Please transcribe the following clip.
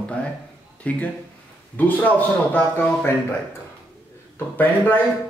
होता है, ठीक है। दूसरा ऑप्शन होता है आपका पेन ड्राइव का। तो पेन ड्राइव।